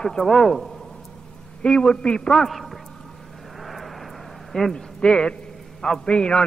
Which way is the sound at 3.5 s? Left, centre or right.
Centre.